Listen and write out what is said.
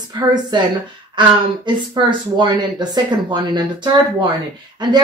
Person is first warning, the second warning, and the third warning. And there